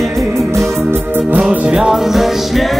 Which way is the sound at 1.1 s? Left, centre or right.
Right.